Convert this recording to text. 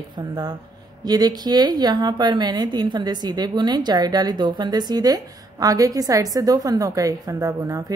एक फंदा। ये देखिए यहाँ पर मैंने 3 फंदे सीधे बुने, जाई डाली 2 फंदे सीधे, आगे की साइड से 2 फंदों का एक फंदा बुना। फिर।